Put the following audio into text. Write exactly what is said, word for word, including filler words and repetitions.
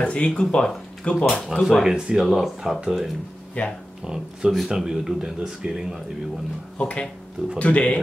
See, good boy, good boy, good boy. Uh, so You can see a lot of tartar and Yeah. Uh, so this time we will do dental scaling lah if you want lah. Okay. To, for Today?